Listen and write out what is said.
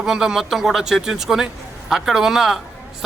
బృందం మొత్తం కూడా చర్చించుకొని అక్కడ ఉన్న